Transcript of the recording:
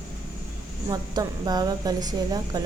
మొత్తం బాగా కలిసేలా.